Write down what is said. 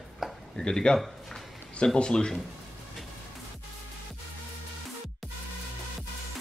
You're good to go. Simple solution.